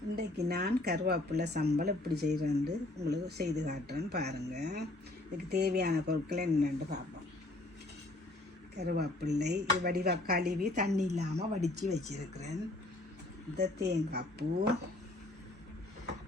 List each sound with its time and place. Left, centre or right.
0.2 s speech: right
8.7 s speech: right
13.6 s speech: right